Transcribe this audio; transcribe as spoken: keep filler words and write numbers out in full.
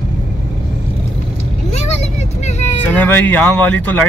वाले बीच में है। चलें भाई, यहाँ वाली तो लाइट।